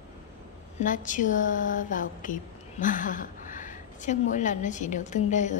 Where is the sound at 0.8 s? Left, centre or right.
Left.